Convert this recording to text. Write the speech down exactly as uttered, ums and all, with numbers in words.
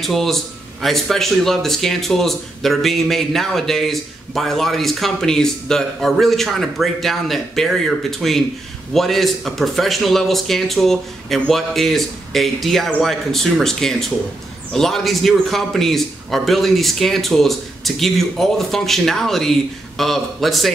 Tools. I especially love the scan tools that are being made nowadays by a lot of these companies that are really trying to break down that barrier between what is a professional level scan tool and what is a D I Y consumer scan tool. A lot of these newer companies are building these scan tools to give you all the functionality of, let's say,